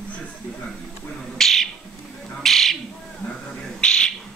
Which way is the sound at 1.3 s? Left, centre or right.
Centre.